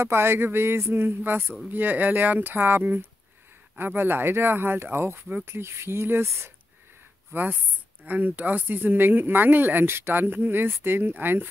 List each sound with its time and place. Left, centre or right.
0.0 s speech: right
7.3 s speech: right